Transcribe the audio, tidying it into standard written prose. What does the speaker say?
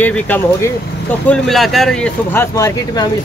ये भी कम होगी। तो कुल मिलाकर ये सुभाष मार्केट में हम इस